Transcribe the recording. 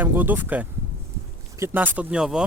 Głodówkę 15-dniową.